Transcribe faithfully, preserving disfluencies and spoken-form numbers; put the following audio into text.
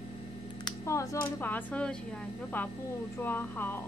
画好之后就把它车起来，你就把布抓好。